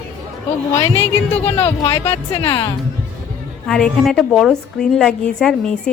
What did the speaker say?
ও ভয় নেই কিন্তু, কোনো ভয় পাচ্ছে না। আর এখানে একটা বড় স্ক্রিন লাগিয়েছে, আর মেসি।